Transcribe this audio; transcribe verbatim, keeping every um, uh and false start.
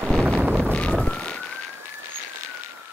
(no speech)